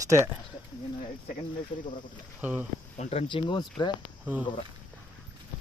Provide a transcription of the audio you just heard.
ಅಷ್ಟೇ. ಅಷ್ಟೇ. ನೀನು ಸೆಕೆಂಡ್ ಸರಿ ಗೊಬ್ಬರ ಕೊಟ್ಟಿಲ್ಲ. ಒಂದು ಟ್ರಂಚಿಂಗು, ಒಂದು ಸ್ಪ್ರೇ, ಗೊಬ್ಬರ.